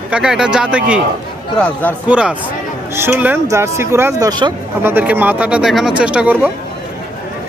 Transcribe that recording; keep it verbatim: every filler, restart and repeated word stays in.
কাকা, এটা জাতে কি? কুরাস। শুনলেন, জার্সি কুরাস। দর্শক, আপনাদেরকে মাথাটা দেখানোর চেষ্টা করব।